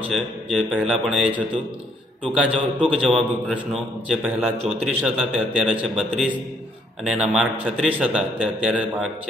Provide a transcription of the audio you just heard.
છે, જે પહેલાં પણ એ જ હતું. ટૂંક જવાબી પ્રશ્નો જે પહેલાં 34 હતા તે અત્યારે છે 32 અને એના માર્ક 36 હતા તે અત્યારે માર્ક છે.